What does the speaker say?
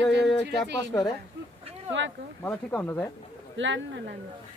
यो cap कसको अरे? उहाँको। मलाई ठिक्क हुनु त। लानु न लानु।